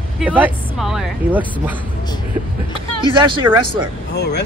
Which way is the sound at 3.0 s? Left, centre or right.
Centre.